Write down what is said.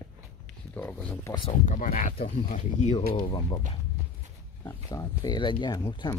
Dolgozunk Poszóka barátommal. Jó van, baba. Nem tudom, 12:30 elmúlt, nem.